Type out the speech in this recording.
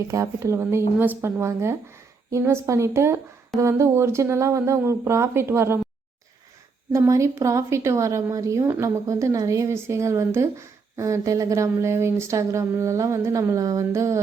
கேபிட்டலை வந்து இன்வெஸ்ட் பண்ணுவாங்க. இன்வெஸ்ட் பண்ணிவிட்டு அது வந்து ஒரிஜினலாக வந்து அவங்களுக்கு ப்ராஃபிட் வர்ற இந்த மாதிரி ப்ராஃபிட் வர மாதிரியும் நமக்கு வந்து நிறைய விஷயங்கள் வந்து டெலகிராமில், இன்ஸ்டாகிராம்லலாம் வந்து நம்மளை வந்து.